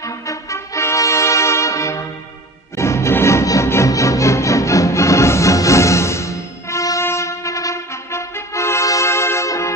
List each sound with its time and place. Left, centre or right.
0.3 s brass instrument: left
2.8 s music: left
7.0 s brass instrument: left